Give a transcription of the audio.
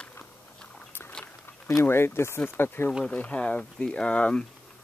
Anyway, this is up here where they have the